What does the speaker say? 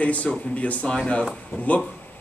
So it can be a sign of, look